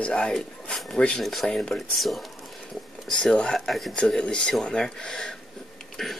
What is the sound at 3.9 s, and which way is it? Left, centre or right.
Speech, centre.